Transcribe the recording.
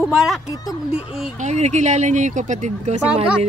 Malaki itong liig. Ay, nakilala niya yung kapatid ko, si Manny.